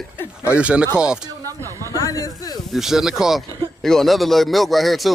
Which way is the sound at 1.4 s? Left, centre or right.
Right.